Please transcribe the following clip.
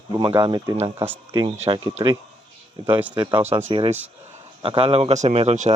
Gumagamit din ng KastKing Sharky 3. Ito is 3000 series. Akala ko kasi meron siya.